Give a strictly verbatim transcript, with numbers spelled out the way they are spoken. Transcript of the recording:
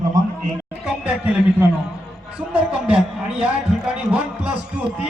क्रमांक एक. कमबॅक केलं मित्रांनो, सुंदर कमबॅक आणि या ठिकाणी one plus two तीन.